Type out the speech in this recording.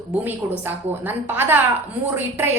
ಭೂಮಿ ಕೊಡು ಸಾಕು, ನನ್ನ ಪಾದ ಮೂರು ಇಟ್ರೆ.